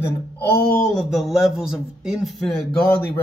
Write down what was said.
Than all of the levels of infinite godly.